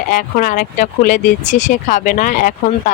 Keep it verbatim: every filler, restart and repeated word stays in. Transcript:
এখন আরেকটা খুলে দিচ্ছি, সে খাবে না এখন।